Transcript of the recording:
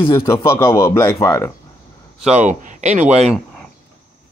Is to fuck over a black fighter. So anyway,